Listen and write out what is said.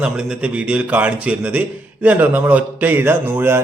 നമ്മൾ ഇന്നത്തെ വീഡിയോയിൽ കാണിച്ചു തരുന്നത്. ഇത് കണ്ടോ, നമ്മൾ ഒറ്റ ഇഴ നൂഴ.